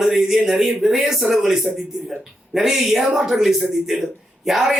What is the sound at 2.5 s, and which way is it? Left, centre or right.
A man's voice, centre.